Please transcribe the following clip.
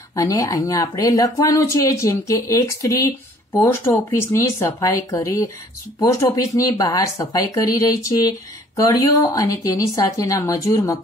અને અહીંયા આપણે લખવાનું છે, જેમ કે એક સ્ત્રી પોસ્ટ ઓફિસની બહાર સફાઈ કરી રહી છે. કડિયો અને તેની સાથેના મજૂર.